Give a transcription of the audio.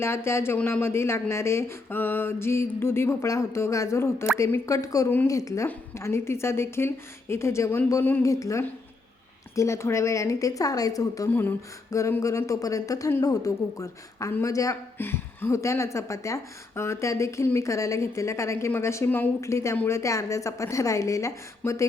त्या जेवणामध्ये लागणारे जी दुधी भोपळा होतं, गाजर होतं, ते मी कट करून घेतलं आणि तिचा देखील इथे जेवण बनवून घेतलं. तिला थोड्या वेळाने ते चारायचं होतं म्हणून गरम गरम तोपर्यंत थंड होतो कुकर. आणि मग ज्या होत्या ना चपात्या त्या देखील मी करायला घेतलेल्या, कारण की मग अशी माऊ उठली त्यामुळे त्या अर्ध्या चपात्या राहिलेल्या. मग ते.